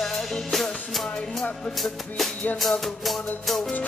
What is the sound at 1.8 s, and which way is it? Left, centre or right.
Drum kit, centre.